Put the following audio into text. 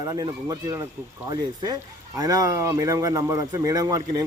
నేను గొంగర్ చీరకు కాల్ చేస్తే ఆయన మేడం గారి నంబర్ వస్తే మేడం గారికి నేను.